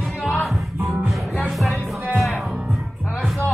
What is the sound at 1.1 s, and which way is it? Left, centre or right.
Music, centre.